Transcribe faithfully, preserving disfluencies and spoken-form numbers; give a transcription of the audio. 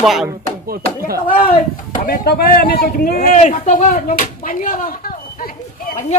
បាទ អត់មានទុកទេ អត់មានទុកជំងឺទេ ទុកខ្ញុំបាញ់ងើបបាញ់។